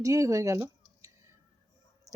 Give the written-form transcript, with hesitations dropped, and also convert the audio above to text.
দিয়েই হয়ে গেল।